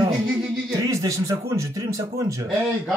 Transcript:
30 sekundžių, 3 sekundžių. Ei,